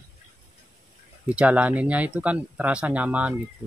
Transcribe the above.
Dijalaninnya itu kan terasa nyaman gitu.